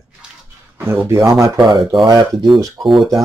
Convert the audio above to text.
It will be all my product. All I have to do is cool it down.